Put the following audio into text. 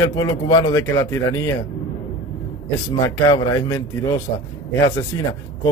Al pueblo cubano de que la tiranía es macabra, es mentirosa, es asesina.